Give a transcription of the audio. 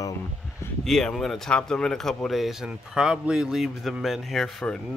Yeah, I'm gonna top them in a couple days and probably leave them in here for